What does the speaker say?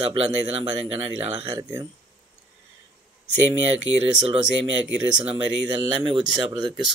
சாப்பிடலாம். அந்த இதெல்லாம் பாருங்கள், கண்ணாடியில் அழகாக இருக்குது. சேமியா கீரு சொல்கிறோம், சேமியா கீரு சொன்ன மாதிரி இதெல்லாமே ஊற்றி சாப்பிட்றதுக்கு.